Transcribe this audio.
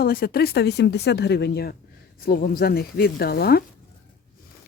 380 гривень я, словом, за них віддала.